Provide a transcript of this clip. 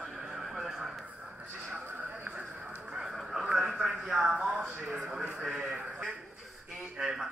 Sì. Allora riprendiamo, se volete. E